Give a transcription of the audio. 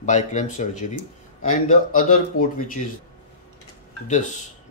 BiClamp surgery, and the other port, which is this.